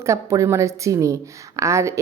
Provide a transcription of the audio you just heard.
Cup পরিমাণের চিনি। আর